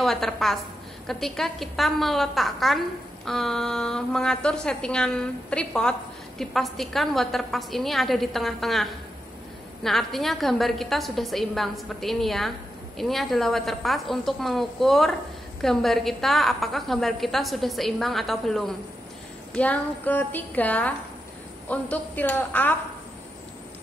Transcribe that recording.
Water pass. Ketika kita meletakkan, mengatur settingan tripod, dipastikan water pass ini ada di tengah-tengah. Nah, artinya gambar kita sudah seimbang seperti ini ya. Ini adalah water pass untuk mengukur gambar kita, apakah gambar kita sudah seimbang atau belum. Yang ketiga, untuk tilt up.